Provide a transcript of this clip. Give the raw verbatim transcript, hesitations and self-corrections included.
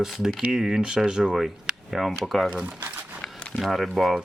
Судаків, він ще живий. Я вам покажу на рибалці.